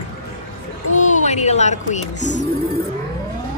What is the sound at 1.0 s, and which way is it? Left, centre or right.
Speech, centre.